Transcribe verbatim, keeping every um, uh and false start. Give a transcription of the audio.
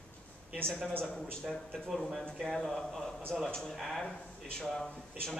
Én szerintem ez a kulcs, tehát, tehát volument kell a, a, az alacsony ár és a, és a.